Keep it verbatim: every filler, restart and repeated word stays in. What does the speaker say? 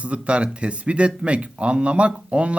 Rahatsızlıkları tespit etmek, anlamak,